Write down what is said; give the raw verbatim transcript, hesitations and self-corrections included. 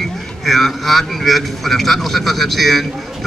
Herr Harten wird von der Stadt aus etwas erzählen.